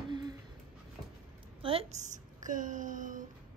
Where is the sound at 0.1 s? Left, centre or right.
Centre.